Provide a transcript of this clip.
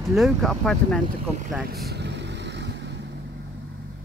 Leuke appartementencomplex.